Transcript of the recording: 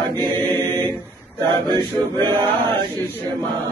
लागे, तब शुभ आशीष।